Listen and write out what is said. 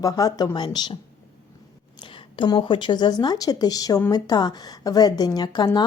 Набагато менше. Тому хочу зазначити, що мета ведення каналу.